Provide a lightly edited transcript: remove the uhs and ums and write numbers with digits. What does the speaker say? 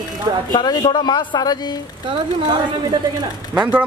सारा जी थोड़ा मास्क, सारा जी, सारा जी मास्क। मैम थोड़ा।